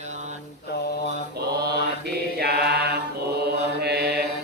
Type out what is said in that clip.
Jayanto bodhiyā mūle